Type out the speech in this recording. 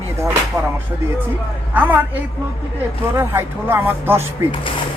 এই ধরনের পরামর্শ দিয়েছি। আমার এই ফ্লোর থেকে এই ফ্লোরের হাইট হলো আমার 10 ফিট।